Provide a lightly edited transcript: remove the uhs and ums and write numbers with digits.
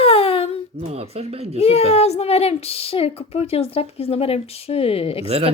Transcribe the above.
No, coś będzie, super. Ja z numerem 3. Kupujcie zdrapki z numerem 3. Zera.